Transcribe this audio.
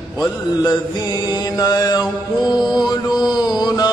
والذين يقولون.